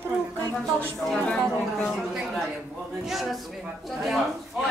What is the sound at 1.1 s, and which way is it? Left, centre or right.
Speech, centre.